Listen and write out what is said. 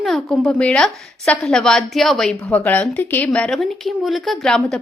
ಕುಂಭಮೇಳ ಸಕಲ ವಾದ್ಯ ವೈಭವಗಳೊಂದಿಗೆ ಮೆರವಣಿಗೆ ಮೂಲಕ ಗ್ರಾಮದ.